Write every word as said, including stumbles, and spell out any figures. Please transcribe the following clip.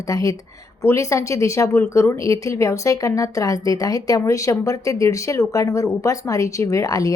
आहेत. पोलिसांची दिशाभूल करून येथील व्यावसायिकांना त्रास देत आहेत. त्यामुळे शंभर ते दीडशे लोकांवर उपासमारीची वेळ आली.